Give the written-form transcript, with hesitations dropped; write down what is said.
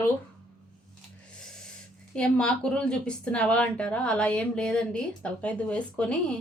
ఏం మా కుర్రలు చూపిస్తున్నావా అంటారా? అలా ఏం లేదండి, తలకాయ దువ్వేసుకొని.